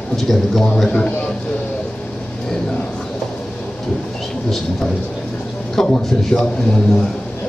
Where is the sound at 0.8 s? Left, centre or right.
Left.